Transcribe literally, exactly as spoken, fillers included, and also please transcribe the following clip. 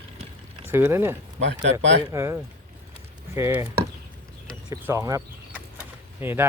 ซื้อนะเนี่ย มาจัดไป เออ โอเค สิบสองครับ นี่ได้